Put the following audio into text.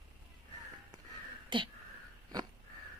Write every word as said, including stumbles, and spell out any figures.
Te.